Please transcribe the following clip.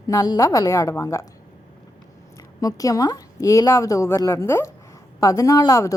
நல்லா விளையாடுவாங்க. முக்கியமாக 7வது ஓவர்லேருந்து 14வது.